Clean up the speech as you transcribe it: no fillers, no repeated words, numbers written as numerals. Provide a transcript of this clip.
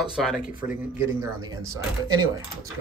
Outside, I keep forgetting they're on the inside. But anyway, let's go.